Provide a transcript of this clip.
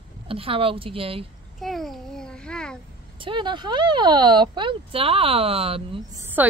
And how old are you? 2.5. 2.5. Well done. So